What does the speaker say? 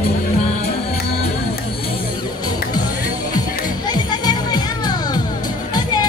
多謝大家。多謝。